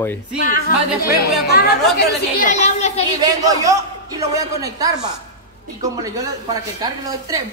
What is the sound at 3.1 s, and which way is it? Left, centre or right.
A man's voice, centre.